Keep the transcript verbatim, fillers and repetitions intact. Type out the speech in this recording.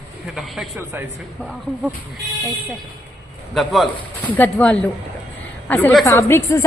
Double X L size. Yes sir. Gadwal. గద్వాళ్ళు అసలు Triple X L. Fabrics.